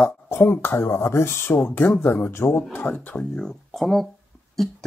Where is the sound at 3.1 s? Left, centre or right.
Centre.